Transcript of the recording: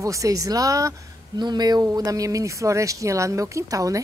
Vocês lá na minha mini florestinha lá no meu quintal, né?